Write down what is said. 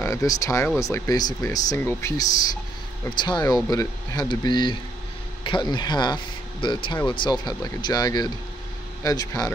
This tile is like basically a single piece of tile, but it had to be cut in half. The tile itself had like a jagged edge pattern.